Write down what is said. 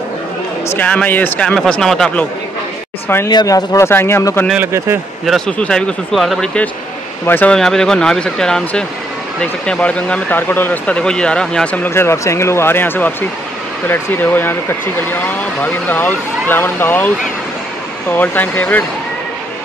Scam है ये, scam में फंसना मत आप लोग। फाइनली अब यहाँ से थोड़ा सा आएंगे, हम लोग करने लगे थे ज़रा सुसु साहिब को सुसु आ रहा था बड़ी तेज़। तो भाई साहब यहाँ पे देखो नहा भी सकते हैं आराम से, देख सकते हैं बाणगंगा में तारकोट वाला रास्ता देखो ये जा रहा, यहाँ से हम लोग शायद वापसी आएंगे, लोग आ रहे हैं यहाँ से वापसी। तो let's see, देखो यहाँ पे कच्ची गलियाँ, भाभी in the house, glamour in the house, तो all time favourite.